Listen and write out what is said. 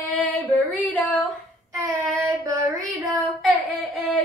A burrito. A burrito. A.